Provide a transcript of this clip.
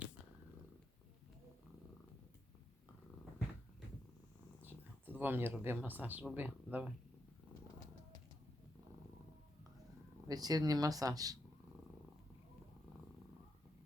Тут во мені роби масаж, роби, давай. Вечірній масаж.